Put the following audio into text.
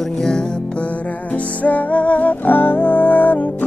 Perasaanku.